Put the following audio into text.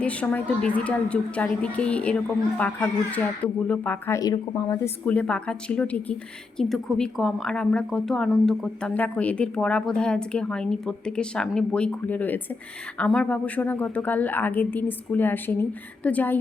সময় তো ডিজিটাল যুগ, চারিদিকেই এরকম পাখা ঘুরছে, এতগুলো পাখা। এরকম আমাদের স্কুলে পাখা ছিল ঠিকই, কিন্তু খুবই কম। আর আমরা কত আনন্দ করতাম। দেখো এদের পড়া বোধহয় আজকে হয়নি, প্রত্যেকের সামনে বই খুলে রয়েছে। আমার বাবু সোনা গতকাল আগের দিন স্কুলে আসেনি, তো যাই।